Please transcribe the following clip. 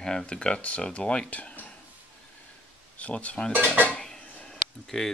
Have the guts of the light. So let's find the battery. Okay,